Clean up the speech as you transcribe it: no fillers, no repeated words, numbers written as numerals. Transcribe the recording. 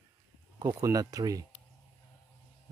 Coconut tree.